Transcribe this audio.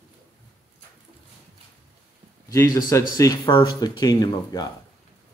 Jesus said, seek first the kingdom of God.